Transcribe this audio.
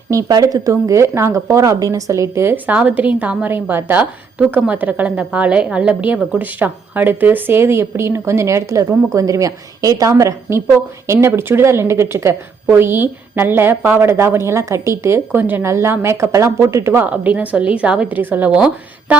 நீ படுத்து தூங்கு, நாங்கள் போகிறோம் அப்படின்னு சொல்லிட்டு சாவித்திரியும் தாமரையும் பார்த்தா தூக்க மாத்திரை கலந்த பாலை நல்லபடியாக அவ குடிச்சிட்டான். அடுத்து சேது எப்படின்னு கொஞ்ச நேரத்தில் ரூமுக்கு வந்துடுவான். ஏ தாமரை, நீ போ, என்ன இப்படி சுடிதார் நின்றுக்கிட்டு இருக்க, போய் நல்ல பாவாடை தாவணியெல்லாம் கட்டிட்டு கொஞ்சம் நல்லா மேக்கப் எல்லாம் போட்டுட்டு வா அப்படின்னு சொல்லி சாவித்திரி சொல்லவும்.